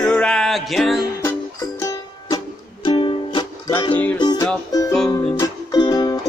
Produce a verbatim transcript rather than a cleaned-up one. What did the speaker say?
Again. My tears stop falling.